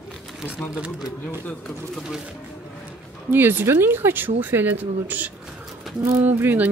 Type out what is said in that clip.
Просто надо выбрать. Мне вот этот как будто бы... Не, зеленый не хочу, фиолетовый лучше. Ну, блин, они.